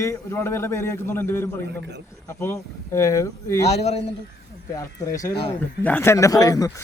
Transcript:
ഒരുപാട് പേരുടെ പേര് കേൾക്കുന്നുണ്ട്, എന്റെ പേരും പറയുന്നുണ്ട്. അപ്പോ ആര് പറയുന്നുണ്ട്? പ്രേക്ഷകർ പറയുന്നുണ്ട്. ഞാൻ തന്നെ പറയുന്നു.